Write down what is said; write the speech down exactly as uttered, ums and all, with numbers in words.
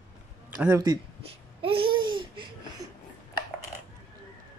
Asa teeth?